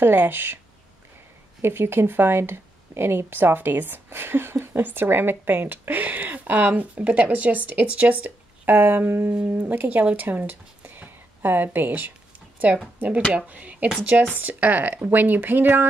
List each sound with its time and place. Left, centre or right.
0.0 s speech: right
1.6 s speech: right
13.5 s speech: right